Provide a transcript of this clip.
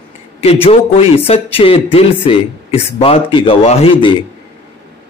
कि जो कोई सच्चे दिल से इस बात की गवाही दे।